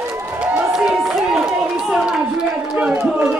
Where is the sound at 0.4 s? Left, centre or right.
Centre.